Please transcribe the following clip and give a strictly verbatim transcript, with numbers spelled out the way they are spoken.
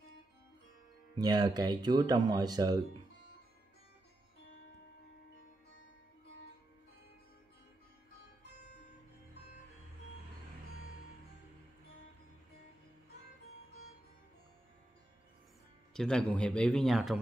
Nhờ cậy Chúa trong mọi sự. Chúng ta cùng hiệp ý với nhau trong.